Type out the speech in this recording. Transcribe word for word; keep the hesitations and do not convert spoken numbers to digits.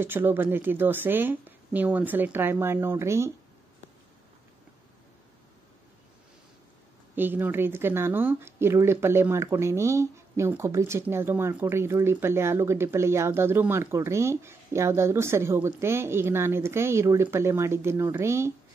ಚಲೋ ಬಂದೈತಿ ದೋಸೆ. ನೀವು ಒಂದ್ಸಲ ಟ್ರೈ ಮಾಡಿ ನೋಡ್ರಿ. ಈಗ ನೋಡ್ರಿ, ಇದಕ್ಕೆ ನಾನು ಈರುಳ್ಳಿ ಪಲ್ಯ ಮಾಡ್ಕೊಂಡೇನಿ. ನೀವು ಕೊಬ್ಬರಿ ಚಟ್ನಿ ಆದರೂ ಮಾಡ್ಕೊಡ್ರಿ, ಈರುಳ್ಳಿ ಪಲ್ಯ, ಆಲೂಗಡ್ಡೆ ಪಲ್ಯ ಯಾವುದಾದ್ರೂ ಮಾಡ್ಕೊಡ್ರಿ, ಯಾವುದಾದ್ರೂ ಸರಿ ಹೋಗುತ್ತೆ. ಈಗ ನಾನು ಇದಕ್ಕೆ ಈರುಳ್ಳಿ ಪಲ್ಯ ಮಾಡಿದ್ದೀನಿ ನೋಡ್ರಿ.